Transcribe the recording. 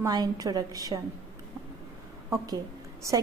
My introduction. Okay.